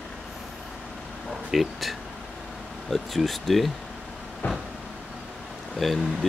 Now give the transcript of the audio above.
8, a Tuesday, and